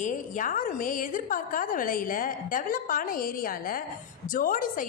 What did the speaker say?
யாருமே எதிர்பார்க்காத விலையில டெவலப்பான ஏரியால ஜோடி.